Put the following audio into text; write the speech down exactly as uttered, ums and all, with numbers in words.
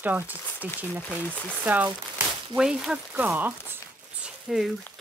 Started stitching the pieces. So we have got two.